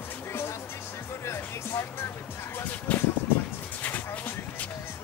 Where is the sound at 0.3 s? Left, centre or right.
Left.